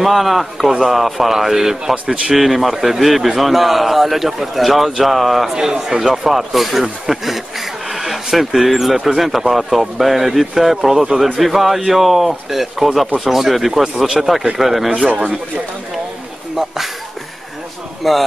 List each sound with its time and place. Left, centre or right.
0.0 s a man's voice: centre
5.6 s a man's voice: centre
15.0 s speech: right
16.5 s speech: centre
18.0 s a man's voice: centre